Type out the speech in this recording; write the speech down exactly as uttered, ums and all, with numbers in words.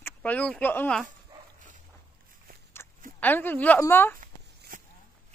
Paluto nga. Anong tudlo mo?